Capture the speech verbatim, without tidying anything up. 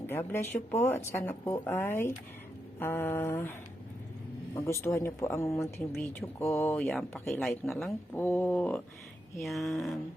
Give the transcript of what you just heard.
God bless you po at sana po ay uh, magustuhan niyo po ang munting video ko. Yan, paki-like na lang po. Yan.